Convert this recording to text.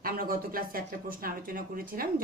আমরা গত ক্লাসে একটা প্রশ্ন আলোচনা করেছিলাম।